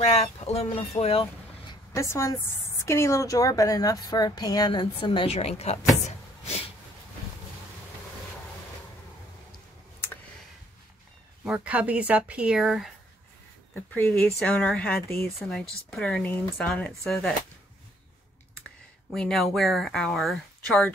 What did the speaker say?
Wrap, aluminum foil. This one's skinny little drawer, but enough for a pan and some measuring cups. More cubbies up here. The previous owner had these, and I just put our names on it so that we know where our charger.